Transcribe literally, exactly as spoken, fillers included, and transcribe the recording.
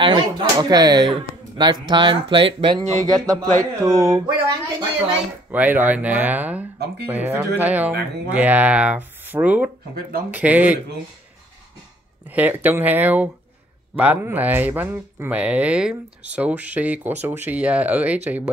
Ăn ok. Knife time, plate. Benny get the plate too. Quay đồ ăn cho Nhi đây. Quay rồi nè. Đóng cái Mẹ em thấy không? Gà, fruit, Không biết đóng cake, được luôn. Heo, chân heo, bánh này, bánh mẻ, sushi của sushi ở hát bê.